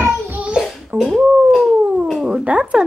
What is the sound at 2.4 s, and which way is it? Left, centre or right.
Speech, right.